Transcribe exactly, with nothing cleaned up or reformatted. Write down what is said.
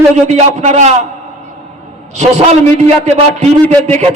যদি আপনারা সোশ্যাল মিডিয়াতে বা টিভিতে দেখে।